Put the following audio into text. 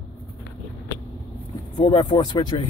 4x4 switch right